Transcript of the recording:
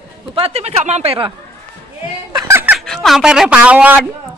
Bupati mek gak mampir ah? Mampir pawon.